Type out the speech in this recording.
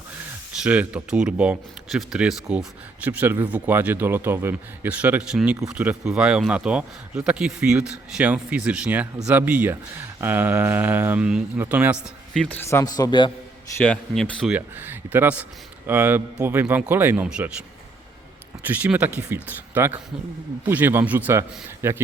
Czy to turbo, czy wtrysków, czy przerwy w układzie dolotowym. Jest szereg czynników, które wpływają na to, że taki filtr się fizycznie zabije. Natomiast filtr sam w sobie się nie psuje. I teraz powiem Wam kolejną rzecz. Czyścimy taki filtr, tak? Później Wam rzucę.